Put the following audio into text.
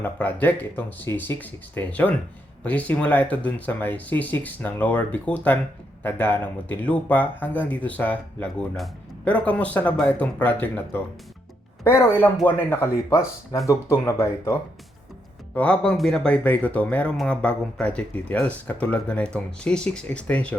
Na project, itong C6 extension. Magsisimula ito dun sa may C6 ng Lower Bicutan, tadaan ng Muntinlupa hanggang dito sa Laguna. Pero kamusta na ba itong project na to? Pero ilang buwan na nakalipas, nadugtong na ba ito? So habang binabaybay ko to, merong mga bagong project details katulad na itong C6 extension.